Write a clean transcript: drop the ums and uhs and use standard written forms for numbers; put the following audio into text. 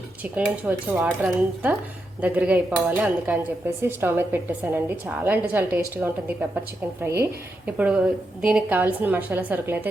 Chicken నుంచి వచ్చే water అంతా దగ్గరగా అయిపోవాలి, అందుకని చెప్పేసి స్టవ్ మీద పెట్టేశానండి. చాలా అంటే చాలా టేస్ట్గా ఉంటుంది pepper chicken fry. ఇప్పుడు దీనికి కావాల్సిన మసాలా సరుకులు అయితే